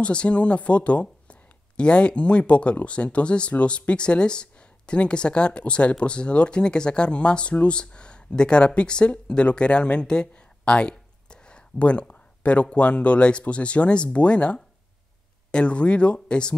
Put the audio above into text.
Haciendo una foto y hay muy poca luz, entonces los píxeles tienen que sacar, o sea, el procesador tiene que sacar más luz de cada píxel de lo que realmente hay. Bueno, pero cuando la exposición es buena, el ruido es